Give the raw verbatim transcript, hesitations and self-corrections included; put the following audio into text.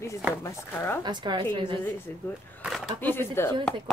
This is the mascara. Mascara is really nice. Uses it, it's good. This is the